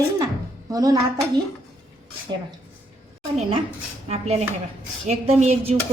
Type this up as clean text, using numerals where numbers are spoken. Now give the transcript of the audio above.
ना, म्हणून आता ही हे बघ पण आहे ना आपल्याला, हे बघ एकदम एकजीव.